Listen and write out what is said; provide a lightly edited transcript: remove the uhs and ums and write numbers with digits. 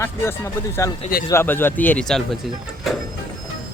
5 દિવસમાં બધું ચાલુ થઈ જાય છે. આ બાજુ આ તૈયારી ચાલુ પછી.